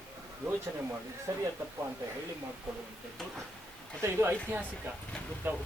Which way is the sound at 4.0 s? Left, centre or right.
Right.